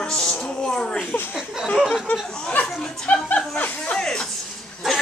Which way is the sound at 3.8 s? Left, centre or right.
Centre.